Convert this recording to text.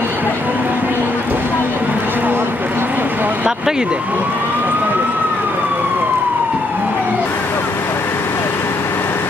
তাপটা কি দে?